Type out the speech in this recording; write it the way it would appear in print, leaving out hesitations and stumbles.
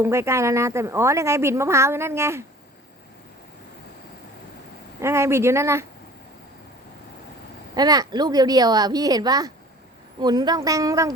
ใกล้ๆแล้วนะแต่อ๋อนี่ไงบิดมะพร้าวอยู่นั่นไง นั่นไงบิดอยู่นั่นนะ นั่นน่ะลูกเดียวๆอ่ะพี่เห็นปะ หมุนต้องแตงต้อง